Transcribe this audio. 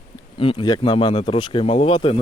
Як на мене, трошки маловато.